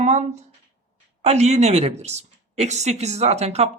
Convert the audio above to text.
Zaman Ali'ye ne verebiliriz? Eksi 8'i zaten kaptı.